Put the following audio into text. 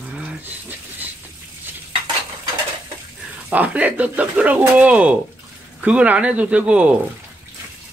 아, 진짜. 안에 또 닦으라고. 그건 안 해도 되고.